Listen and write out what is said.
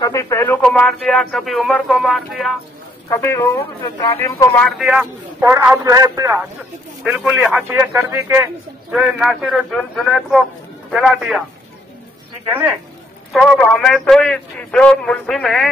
कभी पहलू को मार दिया, कभी उमर को मार दिया, कभी तालीम को मार दिया, और अब जो है बिल्कुल ही हद ये कर दी के जो है नासिर और जुनैद को जला दिया, ठीक है ना। तो अब हमें तो जो मुलजिम है।